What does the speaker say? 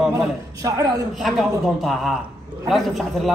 Male. Shaacir aad rabtaa. Xagga u doontaa, haa, laazim shactir.